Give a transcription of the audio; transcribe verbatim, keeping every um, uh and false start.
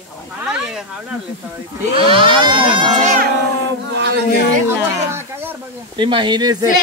Ojalá llegues a hablar, le estaba diciendo. Sí. Imagínese.